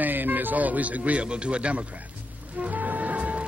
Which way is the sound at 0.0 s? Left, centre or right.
Right.